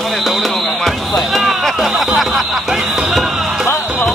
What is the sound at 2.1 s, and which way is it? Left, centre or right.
Snicker, centre.